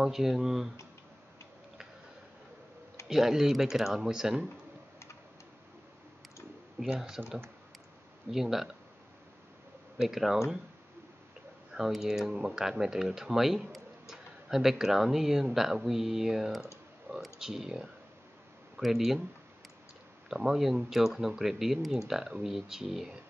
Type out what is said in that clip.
យើងអាចលាយ background មួយសិនយ៉ាសុំទោសយើងដាក់ background ហើយយើងបង្កើត material ថ្មីហើយ background នេះយើងដាក់វាជា gradient។ តមកយើងចូលក្នុង gradient យើងដាក់វាជា